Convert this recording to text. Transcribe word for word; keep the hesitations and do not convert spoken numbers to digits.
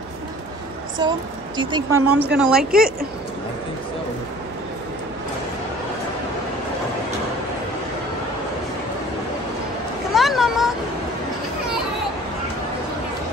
So, do you think my mom's gonna like it? I think so. Come on, Mama.